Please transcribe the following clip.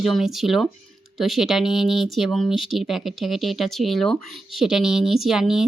জমেছিল, তো সেটা নিয়ে নিয়েছি এবং মিষ্টির প্যাকেট ট্যাকেট এটা ছিল সেটা নিয়ে নিয়েছি। আর নিয়ে।